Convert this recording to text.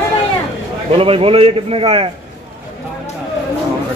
बोलो भाई बोलो, ये कितने का है?